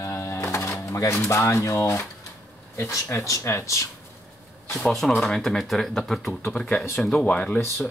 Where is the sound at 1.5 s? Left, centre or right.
Left.